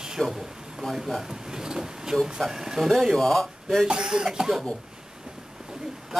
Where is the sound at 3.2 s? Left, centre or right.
Centre.